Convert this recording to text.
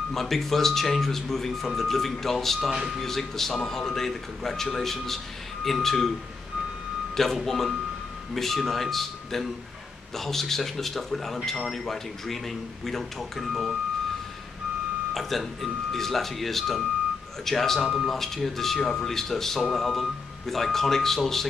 My big first change was moving from the Living Doll style of music, the Summer Holiday, the Congratulations, into Devil Woman, Miss Unites, then the whole succession of stuff with Alan Tarney writing Dreaming, We Don't Talk Anymore. I've then, in these latter years, done a jazz album last year. This year I've released a soul album with iconic soul singers.